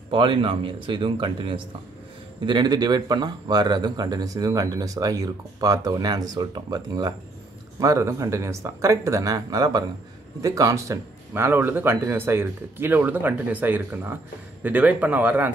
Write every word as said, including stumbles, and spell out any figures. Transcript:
Polynomial. So இதுவும் continuous தான். இது ரெண்டுத்தையும் டிவைட் பண்ணால் வர்றதும் கண்டினியூஸ், இதுவும் கண்டினியூஸாக தான் இருக்கும். பார்த்த உடனே ஆன்சர் சொல்லிட்டோம் பார்த்தீங்களா? வர்றதும் கண்டினியூஸ் தான். கரெக்டு தானே? நல்லா பாருங்கள். இது கான்ஸ்டன்ட், மேலே உள்ளது கண்டினியூஸாக இருக்குது, கீழே உள்ளதும் கண்டினியூஸாக இருக்குன்னா இது டிவைட் பண்ண வர்ற.